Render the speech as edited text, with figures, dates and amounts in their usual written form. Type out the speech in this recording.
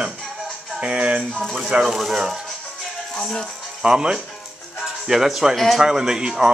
And what is that over there? Omelet. Omelet? Yeah, that's right. In Thailand they eat omelet.